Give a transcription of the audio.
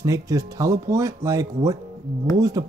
Snake just teleport? Like, what was the